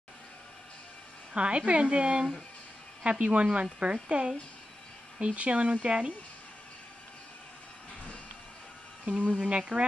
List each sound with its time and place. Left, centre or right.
1.3 s a woman's voice: right
9.4 s a woman's voice: right